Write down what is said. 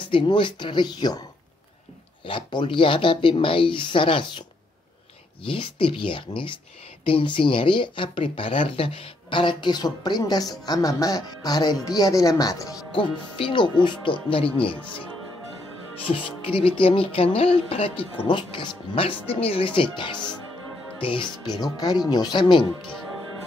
De nuestra región, la poleada de maíz zarazo. Y este viernes te enseñaré a prepararla para que sorprendas a mamá para el Día de la Madre, con fino gusto nariñense. Suscríbete a mi canal para que conozcas más de mis recetas. Te espero cariñosamente.